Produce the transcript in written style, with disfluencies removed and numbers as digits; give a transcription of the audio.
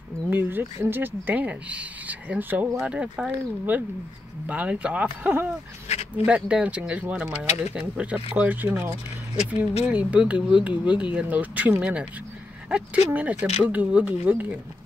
Music and just dance. And so what if I would balance off? But dancing is one of my other things. But of course, you know, if you really boogie woogie woogie in those 2 minutes, that's 2 minutes of boogie woogie woogie.